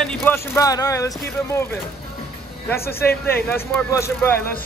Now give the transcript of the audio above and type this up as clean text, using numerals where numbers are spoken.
Blushing Bride. All right, let's keep it moving. That's the same thing. That's more Blushing Bride. Let's